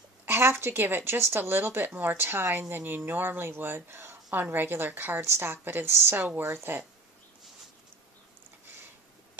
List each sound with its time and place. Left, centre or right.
0.2 s speech: right
6.2 s speech: right
6.5 s speech: right